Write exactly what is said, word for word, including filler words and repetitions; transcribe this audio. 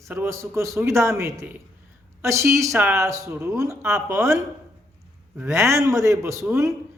सर्व सुखसुविधा मिळते, अशी शाळा सोडून आपण व्हॅनमध्ये बसून.